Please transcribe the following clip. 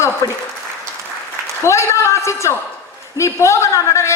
அப்படி போய் தான் வாசிச்சோம். நீ போக நான்.